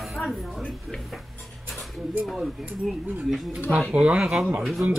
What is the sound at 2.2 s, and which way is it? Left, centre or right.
Speech, centre.